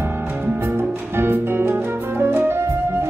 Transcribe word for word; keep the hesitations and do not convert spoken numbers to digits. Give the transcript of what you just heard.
(no speech)